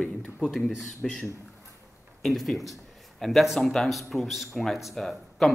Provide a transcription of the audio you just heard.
Into putting this mission in the field. And that sometimes proves quite